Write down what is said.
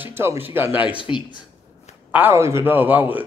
She told me she got nice feet. I don't even know if I would.